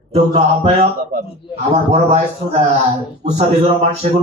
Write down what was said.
যুগ্ম আহ্বায়ক আমার বড় ভাই মুস্তাফিজুর রহমান সেগুন।